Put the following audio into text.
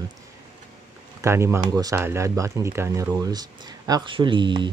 Kani mango salad? Bakit hindi kani rolls? Actually,